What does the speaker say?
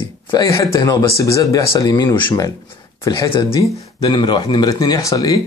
في اي حتة هنا، بس بالذات بيحصل يمين وشمال في الحتت دي. ده نمره واحد. نمره اتنين يحصل إيه؟